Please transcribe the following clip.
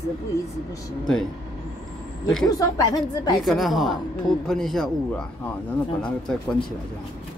不移植不行。对。也不是说100%你给它哈喷一下雾啦，啊，然后把它再关起来就好。